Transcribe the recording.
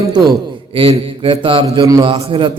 তো এর ক্রেতার জন্য আখেরাতে।